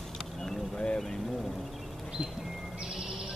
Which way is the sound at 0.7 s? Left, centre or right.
Left.